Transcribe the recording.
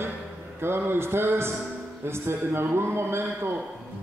Cada uno de ustedes, en algún momento.